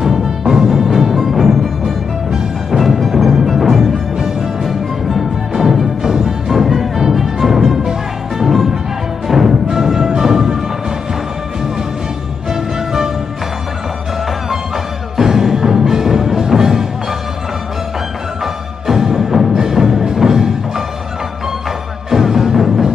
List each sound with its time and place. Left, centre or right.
0.0 s music: centre
0.4 s music: right
1.1 s music: centre
2.8 s music: centre
6.5 s music: centre
12.4 s music: centre
15.1 s music: centre
18.4 s music: centre
22.1 s music: centre